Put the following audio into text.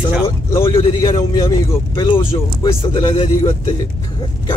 La voglio dedicare a un mio amico, Peloso, questa te la dedico a te.